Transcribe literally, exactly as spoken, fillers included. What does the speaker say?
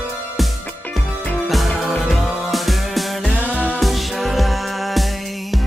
把落日留下来。